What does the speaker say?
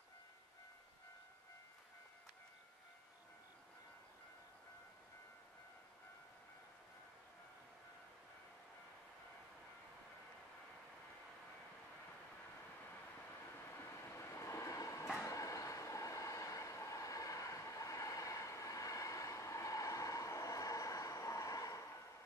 (no speech)